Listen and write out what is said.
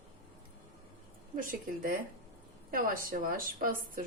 Bu şekilde yavaş yavaş bastırıyorum.